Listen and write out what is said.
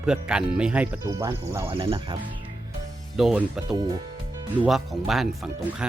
เพื่อกันไม่ให้ประตูบ้านของเราอันนั้นนะครับ โดนประตู รั้วของบ้านฝั่งตรงข้าม